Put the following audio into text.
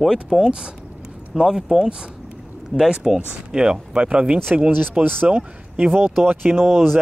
8 pontos, 9 pontos, 10 pontos. E aí, ó, vai para 20 segundos de exposição e voltou aqui no